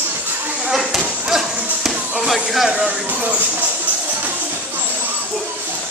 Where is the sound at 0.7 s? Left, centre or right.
Centre.